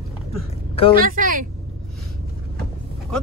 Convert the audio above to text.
कसं आहे?